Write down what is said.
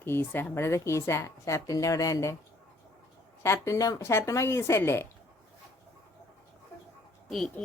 കീസ ഇവിടുത്തെ കീസ ഷർട്ടിന്റെ അവിടെ എന്റെ ഷർട്ടുമ്മ കീസല്ലേ? ഈ.